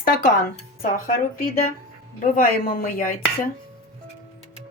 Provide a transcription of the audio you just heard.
Стакан сахару піде. Вбиваємо ми яйця.